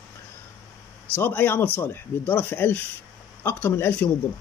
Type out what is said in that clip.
ثواب أي عمل صالح بيتضرب في 1000، أكتر من 1000 يوم الجمعة.